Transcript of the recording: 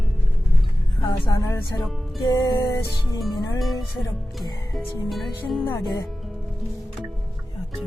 아산을 새롭게, 시민을 새롭게, 시민을 신나게.